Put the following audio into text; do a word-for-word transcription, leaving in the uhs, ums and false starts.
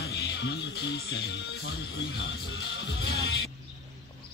Number three seven, Carter Freehouse.